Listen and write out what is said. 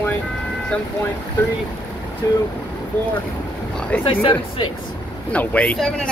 7.3, 2, 4. Let's say 7.6. No way.